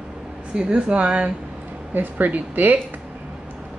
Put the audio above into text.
See, this line is pretty thick.